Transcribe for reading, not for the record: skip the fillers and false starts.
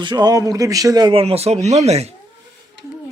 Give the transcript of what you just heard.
Aa, burada bir şeyler var Masal. Bunlar ne?